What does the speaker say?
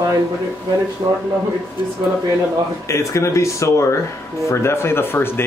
Fine, but when it's not numb, it's gonna pain a lot. It's gonna be sore for definitely the first day.